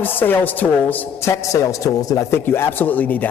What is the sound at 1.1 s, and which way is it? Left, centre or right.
A man's voice, left.